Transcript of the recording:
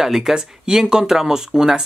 Metálicas y encontramos unas